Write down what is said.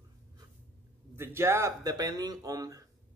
The jab, depending on